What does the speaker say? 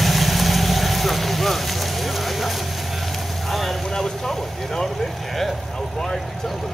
That sucker runs, bro. Yeah, I got it. I had it when I was towing, you know what I mean? Yeah. I was wired to tow.